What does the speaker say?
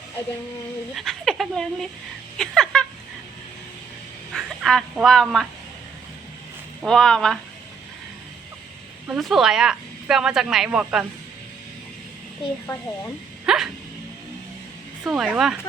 ไอแดงแรงฤทธิ์ แดงแรงฤทธิ์ อ่ะ ว่ามา ว่ามา มันสวยอะไปเอามาจากไหนบอกก่อน พี่เขาแถม สวยว่ะ